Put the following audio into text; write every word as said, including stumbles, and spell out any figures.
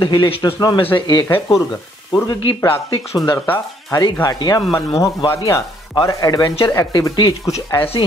हिल स्टेशनों में से एक है कुर्ग। कुर्ग की प्राकृतिक सुंदरता, हरी घाटियां, मनमोहक वादियां और एडवेंचर एक्टिविटीज कुछ ऐसी।